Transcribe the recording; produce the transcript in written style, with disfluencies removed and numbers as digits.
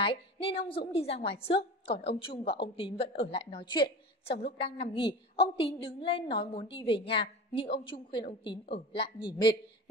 Nên ông Dũng đi ra ngoài trước, còn ông Trung và ông Tín vẫn ở lại nói chuyện. Trong lúc đang nằm nghỉ, ông Tín đứng lên nói muốn đi về nhà, nhưng ông Trung khuyên ông Tín ở lại nghỉ mệt.